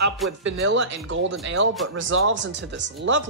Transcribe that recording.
Up with vanilla and golden ale, but resolves into this lovely